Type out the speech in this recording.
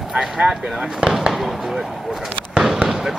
I had been. I like to do it and work on.